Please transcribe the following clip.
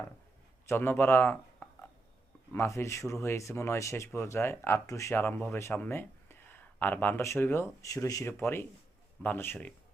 চন্দ্রপাড়া মাহফিল শুরু হয়েছে মনে হয় শেষ পর্যায়ে, আটরশি আরম্ভ হবে সামনে। আর বান্ডা শরীফেও শুরু শুরু পরেই বান্ডা শরীফ।